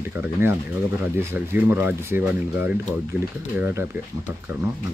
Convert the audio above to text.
ටික අරගෙන යන්න. ඒ වගේ අපි රජයේ සියලුම රාජ්‍ය සේවා නිලධාරීන්ට පෞද්ගලික ඒවාට අපි මතක් කරනවා.